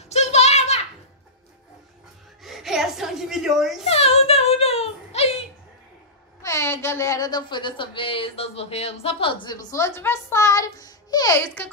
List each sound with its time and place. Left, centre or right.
0.1 s a sound: left
2.4 s gasp: centre
3.8 s whimper: left
6.4 s a woman's voice: centre